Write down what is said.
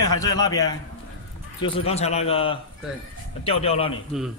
还在那边，就是刚才那个对，调调那里。嗯。